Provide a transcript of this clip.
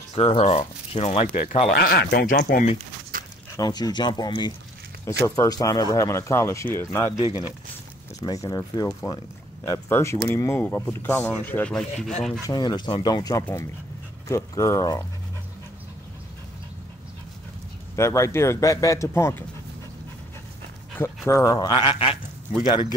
Girl, she don't like that collar. Don't jump on me. Don't you jump on me. It's her first time ever having a collar. She is not digging it. It's making her feel funny. At first, she wouldn't even move. I put the collar on and she acted like she was on a chain or something. Don't jump on me. Good girl. That right there is bat, bat to pumpkin. Good girl. We got to get.